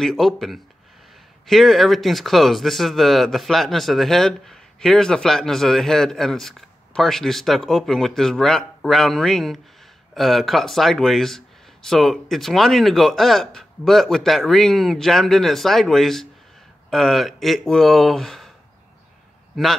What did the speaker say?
Open. Here, everything's closed. This is the flatness of the head. Here's the flatness of the head, and it's partially stuck open with this round ring caught sideways. So it's wanting to go up, but with that ring jammed in it sideways, it will not.